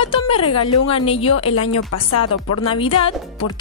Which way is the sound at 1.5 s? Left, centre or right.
Left.